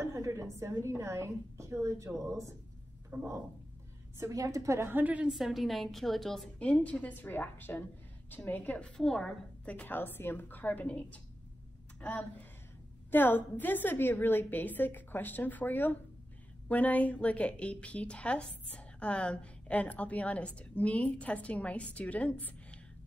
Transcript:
179 kilojoules per mole. So we have to put 179 kilojoules into this reaction to make it form the calcium carbonate. Now, this would be a really basic question for you. When I look at AP tests, and I'll be honest, me testing my students,